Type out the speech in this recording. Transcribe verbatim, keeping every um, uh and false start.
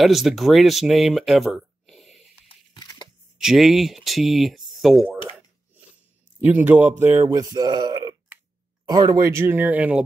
That is the greatest name ever. J T Thor. You can go up there with uh, Hardaway Junior and